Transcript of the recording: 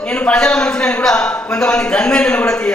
నేను ప్రజల మనిషిని కూడా కొంతమంది గన్మెన్లను కూడా.